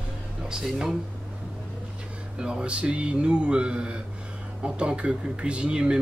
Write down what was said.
Alors c'est énorme. Alors si nous, en tant que cuisinier, même